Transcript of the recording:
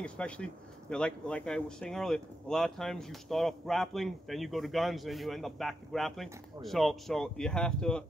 Especially, you know, like I was saying earlier, a lot of times you start off grappling, then you go to guns, then you end up back to grappling. Oh, yeah. So you have to.